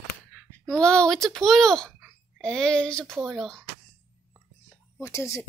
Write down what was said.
Whoa, it's a portal. It is a portal. What is it?